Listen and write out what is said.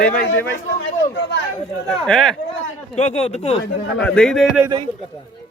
দে ভাই, দে ভাই। হ্যাঁ, কো, কো, কো। দেই, দেই, দেই, দেই।